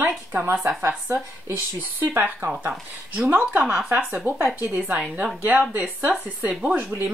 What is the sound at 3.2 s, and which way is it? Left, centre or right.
Speech, right.